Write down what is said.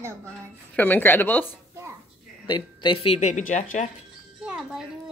From Incredibles? Yeah. They feed baby Jack Jack? Yeah, by doing.